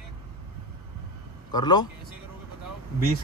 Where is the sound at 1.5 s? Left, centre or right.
Centre.